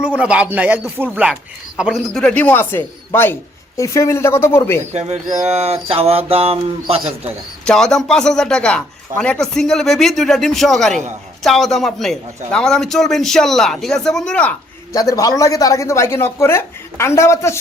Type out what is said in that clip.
কোনো ভাব নাই, একদম ফুল ব্ল্যাক। আবার কিন্তু দুটো ডিমও আছে। ভাই, এই ফ্যামিলিটা কত পড়বে? ক্যামেরা চাওয়া দাম 5000 টাকা। চাওয়া দাম 5000 টাকা, মানে একটা সিঙ্গেল বেবি দুইটা ডিম সহকারে। হ্যাঁ। চাওয়া দাম আপনার। হ্যাঁ, চাওয়া। দামাদামি চলবে ইনশাল্লাহ। ঠিক আছে বন্ধুরা, যাদের ভালো লাগে তারা কিন্তু বাইকে নক করে আন্ডা বাচ্চা।